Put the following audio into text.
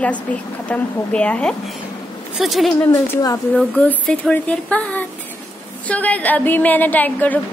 Class भी ख़त्म हो गया है। सो चलिए मैं मिलती हूँ आप लोगों से थोड़ी देर बाद। सो गाइस अभी मैंने टाइगर।